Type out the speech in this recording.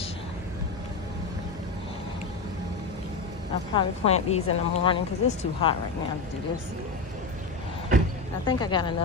I'll probably plant these in the morning because it's too hot right now to do this. I think I got enough.